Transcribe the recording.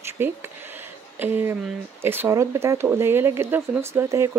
بيك. السعرات بتاعته قليلة جدا، في نفس الوقت هياكل.